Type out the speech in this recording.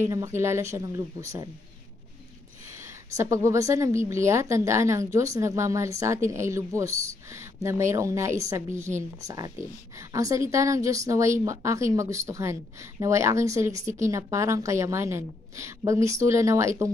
Na makilala siya ng lubusan. Sa pagbabasa ng Biblia, tandaan na ang Diyos na nagmamahal sa atin ay lubos na mayroong nais sabihin sa atin. Ang salita ng Diyos naway aking magustuhan, naway aking saliksikin na parang kayamanan. Magmistula nawa itong